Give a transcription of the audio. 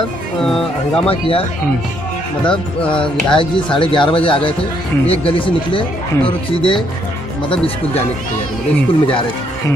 हंगामा किया, मतलब विधायक जी 11:30 बजे आ गए थे, एक गली से निकले और सीधे मतलब स्कूल जाने की तैयारी, मतलब स्कूल में जा रहे थे।